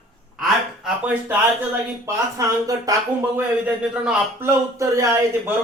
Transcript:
8 आपण स्टारच्या जागी 5 हा अंक टाकून बघूया विद्यार्थी मित्रांनो, आपलं उत्तर जे आहे ते बरोबर.